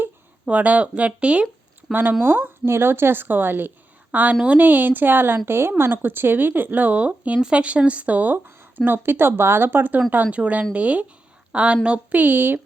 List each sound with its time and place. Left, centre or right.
0.4 s a woman's voice: centre